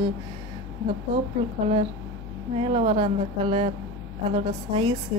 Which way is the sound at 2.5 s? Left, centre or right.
Right.